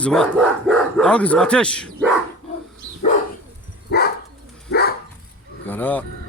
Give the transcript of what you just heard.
Kızım al. Al kızım ateş. Kara.